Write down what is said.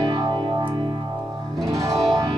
(no speech)